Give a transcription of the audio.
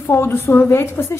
For do sorvete, vocês